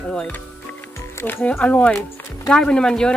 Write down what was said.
อร่อย โอเค อร่อย ได้ปริมาณเยอะ